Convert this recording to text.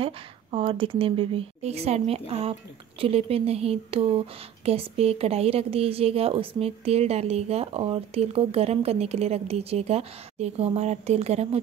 और दिखने में भी। एक साइड में आप चूल्हे पे नहीं तो गैस पे कढ़ाई रख दीजिएगा, उसमें तेल डालिएगा और तेल को गर्म करने के लिए रख दीजिएगा। देखो हमारा तेल गर्म हो।